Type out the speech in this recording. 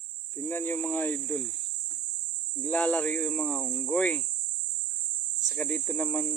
Tingnan niyo, mga idol. Naglalaro yung mga unggoy. Saka dito naman.